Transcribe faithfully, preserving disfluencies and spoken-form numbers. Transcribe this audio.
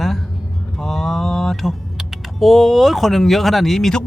นะอ๋อโถ โอ้ยคนยังเยอะขนาดนี้มีทุก